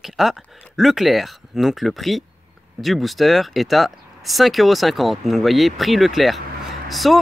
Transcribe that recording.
À Leclerc. Donc le prix du booster est à 5,50 €. Donc vous voyez, prix Leclerc. Sauf